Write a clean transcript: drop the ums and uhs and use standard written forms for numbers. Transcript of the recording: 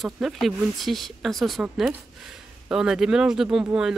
69, les Bounty 1,69. On a des mélanges de bonbons à